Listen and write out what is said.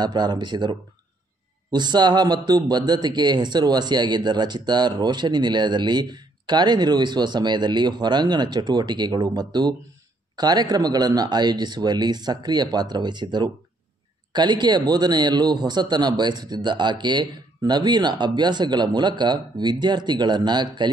ಪ್ರಾರಂಭಿಸಿದರು. ಉತ್ಸಾಹ ಮತ್ತು ಬದ್ಧತೆಗೆ ಹೆಸರುವಾಸಿಯಾಗಿದ್ದ ರಚಿತಾ ರೋಶನಿ ನಿಲಯದಲ್ಲಿ ಕಾರ್ಯನಿರ್ವಹಿಸುವ ಸಮಯದಲ್ಲಿ ಹೊರಾಂಗಣ ಚಟುವಟಿಕೆಗಳು ಮತ್ತು ಕಾರ್ಯಕ್ರಮಗಳನ್ನು ಆಯೋಜಿಸುವಲ್ಲಿ ಸಕ್ರಿಯ ಪಾತ್ರ ವಹಿಸಿದ್ದರು. ಕಲಿಕೆಯ ಬೋಧನೆಯಲ್ಲೂ ಹೊಸತನ ಬಯಸುತ್ತಿದ್ದ ಆಕೆ ನವೀನ ಅಭ್ಯಾಸಗಳ ಮೂಲಕ ವಿದ್ಯಾರ್ಥಿಗಳನ್ನು.